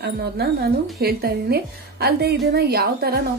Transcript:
ಅನ್ನೋದನ್ನ ನಾನು ಹೇಳ್ತಾ ಇದ್ದೀನಿ. ಅಲ್ಲದೆ ಇದನ್ನ ಯಾವ ತರ ನಾವು